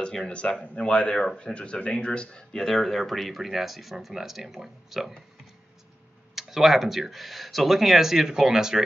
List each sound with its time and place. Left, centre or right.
0.0 s speech: centre
2.6 s speech: centre
6.3 s speech: centre